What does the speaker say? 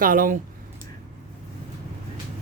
Kalong.